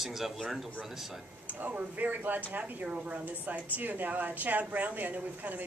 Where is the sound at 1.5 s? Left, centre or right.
Right.